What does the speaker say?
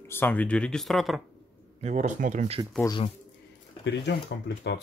Сам видеорегистратор, его рассмотрим чуть позже. Перейдем к комплектации.